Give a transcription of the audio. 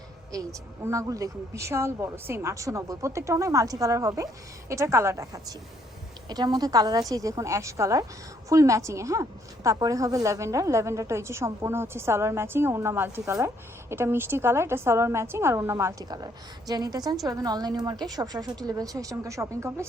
এই যে ওড়নাগুলো দেখুন, বিশাল বড়, সেম 890। প্রত্যেকটা ওড়নায় মাল্টি কালার হবে। এটার কালার দেখাচ্ছি, এটার মধ্যে কালার আছে, এই দেখুন অ্যাশ কালার ফুল ম্যাচিংয়ে, হ্যাঁ। তারপরে হবে ল্যাভেন্ডার, ল্যাভেন্ডারটা এই যে সম্পূর্ণ হচ্ছে সালোয়ার ম্যাচিং, ওড়না মাল্টি কালার। এটা মিষ্টি কালার, এটা সালোয়ার ম্যাচিং আর ওড়না মাল্টি কালার। যা নিতে চান চলবেন online market, shop 67, level 6, ইস্টামকা shopping complex.